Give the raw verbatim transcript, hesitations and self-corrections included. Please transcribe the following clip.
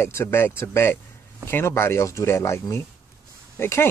To back to back. Can't nobody else do that like me. They can't.